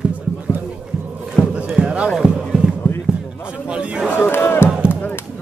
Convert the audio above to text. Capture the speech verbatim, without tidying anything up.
To się jarało.